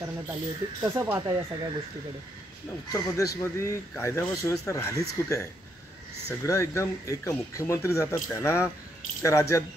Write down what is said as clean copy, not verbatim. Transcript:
करण्यात आली होती. कसं पाहता या सगळ्या गोष्टीकडे? उत्तर प्रदेशमध्ये कायदा व सुव्यवस्था राहिलीच कुठे आहे? सगळं एकदम एक मुख्यमंत्री जातात, त्यांना त्या राज्यात.